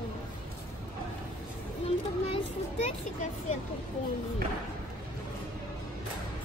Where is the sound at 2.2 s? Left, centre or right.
Left.